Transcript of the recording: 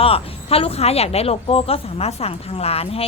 ถ้าลูกค้าอยากได้โลโก้ก็สามารถสั่งทางร้านให้